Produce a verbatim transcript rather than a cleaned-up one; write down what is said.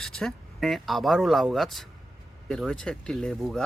এসেছে। আবারও লাউ গাছ রয়েছে, একটি লেবু গাছ।